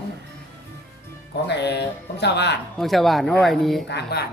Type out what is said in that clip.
ของชาวบ้าน ของชาวบ้านเอาไว้นี่ กลางบ้าน